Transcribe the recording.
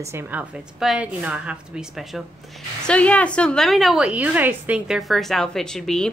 The same outfits, but you know, I have to be special. So yeah, so let me know what you guys think their first outfit should be.